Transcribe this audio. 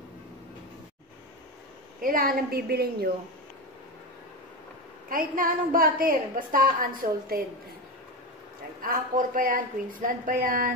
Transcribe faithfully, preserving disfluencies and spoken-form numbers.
Kailangan ng bibili nyo, kahit na anong butter, basta unsalted. Kahit Anchor pa yan, Queensland pa yan.